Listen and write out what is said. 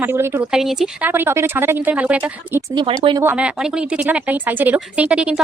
মাটিগুলোকে একটু রোদ খাইয়ে নিয়েছি। তারপরে টবের ওই ছাদাটা কিন্তু আমি ভালো করে একটা ইট নিয়ে ভরাট করে নেবো। আমরা অনেকগুলো ইট দিয়ে দেখলাম একটা ইট সাইজের এলো, সেইটা দিয়ে কিন্তু।